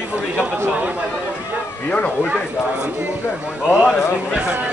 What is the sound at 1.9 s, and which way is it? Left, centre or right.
Speech, left.